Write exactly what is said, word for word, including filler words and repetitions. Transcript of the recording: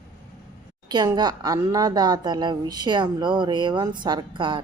ముఖ్యంగా అన్నదాతల విషయంలో రేవంత్ సర్కార్.